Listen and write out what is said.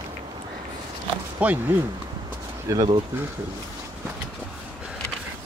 Poinni. Ele dağıtıyor şöyle.